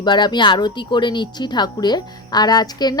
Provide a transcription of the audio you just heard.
এবার আমি আরতি করে নিচ্ছি ঠাকুরের। আর আজকে।